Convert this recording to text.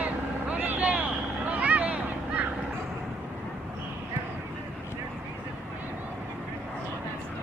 Run him down! Run him down!